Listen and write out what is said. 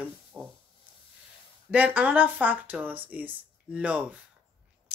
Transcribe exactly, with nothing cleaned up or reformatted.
Up. Then another factors is love.